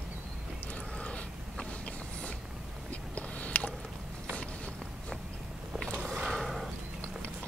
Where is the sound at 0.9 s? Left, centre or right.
Left.